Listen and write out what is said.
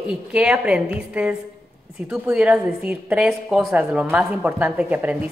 ¿Y qué aprendiste? Si tú pudieras decir tres cosas de lo más importante que aprendiste.